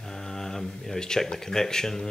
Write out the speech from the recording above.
You know, is check the connections.